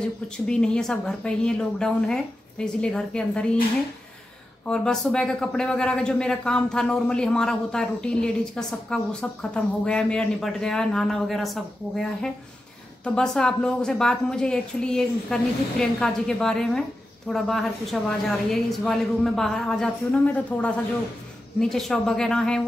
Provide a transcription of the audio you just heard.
कुछ भी नहीं है, सब घर पे ही है, लॉकडाउन है तो इसलिए घर के अंदर ही है। और बस सुबह के कपड़े वगैरह का जो मेरा काम था, नॉर्मली हमारा होता है रूटीन लेडीज का सबका, वो सब खत्म हो गया है, मेरा निपट गया है, नहाना वगैरह सब हो गया है। तो बस आप लोगों से बात मुझे एक्चुअली ये करनी थी प्रियंका जी के बारे में। थोड़ा बाहर कुछ आवाज़ आ रही है, इस वाले रूम में बाहर आ जाती हूँ ना मैं, तो थोड़ा सा जो नीचे शॉप वगैरह है।